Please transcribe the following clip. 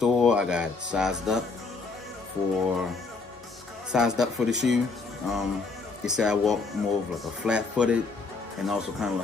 Store, I got sized up for the shoe. They said I walk more of like a flat-footed and also kind of like